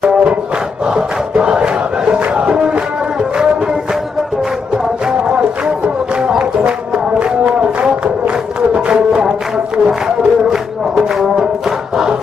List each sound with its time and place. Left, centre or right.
0.0 s music: centre
0.9 s crowd: centre
6.2 s music: centre
7.2 s a sound: right
8.9 s music: centre